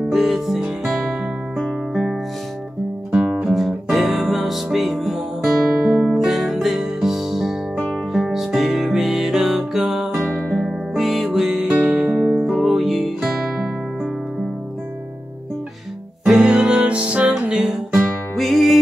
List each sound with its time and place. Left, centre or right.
0.1 s music: centre
3.1 s music: centre
3.4 s music: centre
16.3 s music: centre
18.3 s music: centre